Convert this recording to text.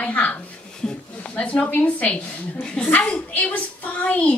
I have. Let's not be mistaken. And it was fine.